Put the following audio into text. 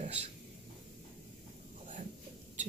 All that.